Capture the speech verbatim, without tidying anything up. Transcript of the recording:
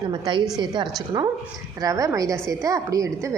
நம்ம தயிர் சேர்த்து அரைச்சிக்கணும். ரவை மைதா சேர்த்து அப்படியே எடுத்து.